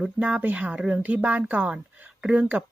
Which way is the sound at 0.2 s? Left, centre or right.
Right.